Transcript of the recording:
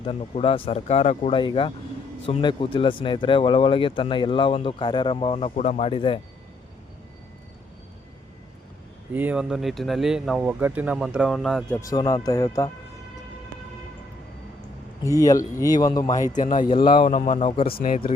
ಇದನ್ನು ಕೂಡ ಸರ್ಕಾರ ಕೂಡ ಈಗ ಸುಮ್ಮನೆ ಕೂತಿಲ್ಲ ಸ್ನೇಹಿತರೆ. ಒಳ ಒಳಗೆ ತನ್ನ ಎಲ್ಲ ಒಂದು ಕಾರ್ಯಾರಂಭವನ್ನು ಕೂಡ ಮಾಡಿದೆ. ಈ ಒಂದು ನಿಟ್ಟಿನಲ್ಲಿ ನಾವು ಒಗ್ಗಟ್ಟಿನ ಮಂತ್ರವನ್ನು ಜಪಿಸೋಣ ಅಂತ ಹೇಳ್ತಾ ಈ ಒಂದು ಮಾಹಿತಿಯನ್ನು ಎಲ್ಲ ನಮ್ಮ ನೌಕರ ಸ್ನೇಹಿತರಿಗೆ.